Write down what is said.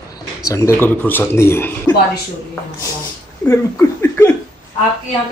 Sunday को भी फुर्सत नहीं है। बारिश हो रही है यहाँ। घर में कुछ नहीं। आपके यहाँ।